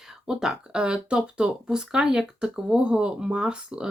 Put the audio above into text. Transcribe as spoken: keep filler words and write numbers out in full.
Отак. Е, тобто бузка як такового масла.